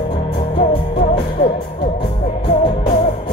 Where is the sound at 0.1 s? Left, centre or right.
Left.